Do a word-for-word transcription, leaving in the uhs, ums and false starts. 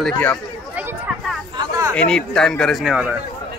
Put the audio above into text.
देखिए आप, any time गरजने वाला है।